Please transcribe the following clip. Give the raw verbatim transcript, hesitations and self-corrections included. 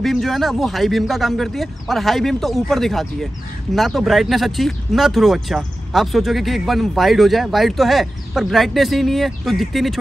Beam जो है ना वो हाई बीम का काम करती है और हाई बीम तो ऊपर दिखाती है, ना तो ब्राइटनेस अच्छी ना थ्रो अच्छा। आप सोचोगे कि एक बार वाइड हो जाए, वाइड तो है पर ब्राइटनेस ही नहीं है तो दिखती नहीं।